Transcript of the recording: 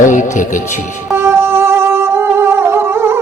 থেকেছি।